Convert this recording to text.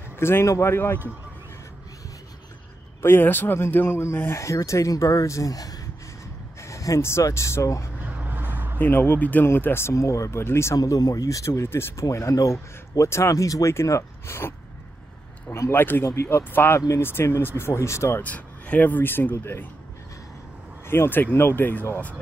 Because ain't nobody like him. But yeah, that's what I've been dealing with, man. Irritating birds and such. So, you know, we'll be dealing with that some more. But at least I'm a little more used to it at this point. I know what time he's waking up. And I'm likely going to be up 5 minutes, 10 minutes before he starts every single day. He don't take no days off.